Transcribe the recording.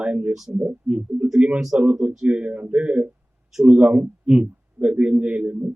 సాయం చేస్తుండే. ఇప్పుడు 3 మంత్స్ తర్వాత వచ్చి అంటే చూద్దాము, ఇప్పుడైతే ఏం చేయలేము.